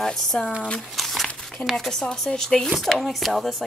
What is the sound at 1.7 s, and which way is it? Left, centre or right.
Speech, centre.